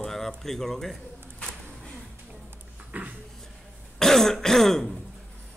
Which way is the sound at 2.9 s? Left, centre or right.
Right.